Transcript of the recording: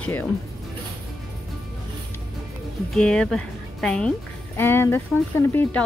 Give thanks, and this one's going to be